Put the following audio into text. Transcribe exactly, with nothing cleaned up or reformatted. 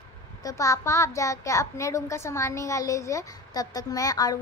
तो पापा आप जाके अपने रूम का सामान निकाल लीजिए, तब तक मैं और।